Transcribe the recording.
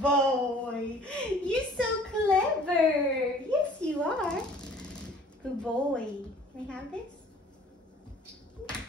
Boy, you're so clever. Yes, you are. Good boy. Can I have this?